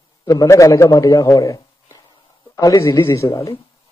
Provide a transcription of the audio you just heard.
မနေ့ကလည်း ကျောင်းမှာ တရားဟောတယ်။ အာလိစီလိစီဆိုတာလေ။